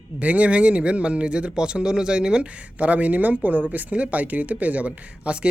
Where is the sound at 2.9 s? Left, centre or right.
Right.